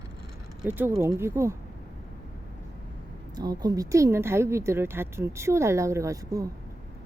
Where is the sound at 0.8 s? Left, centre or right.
Centre.